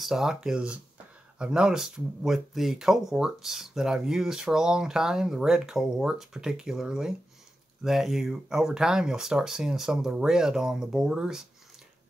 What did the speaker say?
Stock is I've noticed with the cohorts that I've used for a long time, the red cohorts particularly, that you over time you'll start seeing some of the red on the borders.